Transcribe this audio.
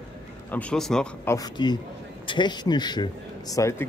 Am Schluss noch auf die technische Seite.